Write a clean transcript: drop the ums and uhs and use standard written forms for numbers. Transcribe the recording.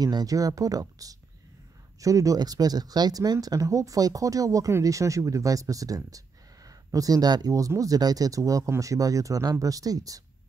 In Nigeria products. Soludo expressed excitement and hope for a cordial working relationship with the vice president, noting that he was most delighted to welcome Osinbajo to Anambra State.